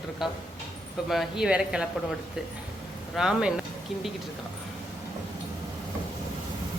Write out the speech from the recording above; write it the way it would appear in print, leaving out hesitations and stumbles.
இருக்கான். இப்போ மஹி வேற கிளப்பணும் அடுத்து. ராம என்ன கிண்டிக்கிட்டு இருக்கான்.